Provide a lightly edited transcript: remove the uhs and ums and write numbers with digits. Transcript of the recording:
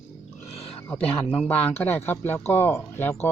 เอาไปหั่นบางๆก็ได้ครับ แล้วก็